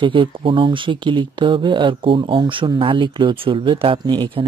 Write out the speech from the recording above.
চেকের কোন অংশে কি লিখতে হবে আর কোন অংশ না লিখলেও চলবে তা আপনি এখানে।